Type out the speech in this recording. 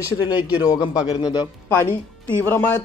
മനുഷ്യരിലേക്ക് രോഗം പകരുന്നത്. പനി, തീവ്രമായ